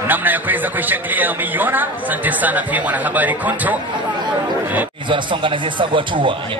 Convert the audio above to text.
Namna ya kuweza kuishangilia umeiona. Asante sana pia mwanahabari Konto. Hizo anasonga na zihesabu hatua.